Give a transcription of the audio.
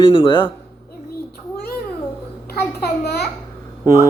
돌리는 거야? 이거 돌리는 거 탈 테네. 어.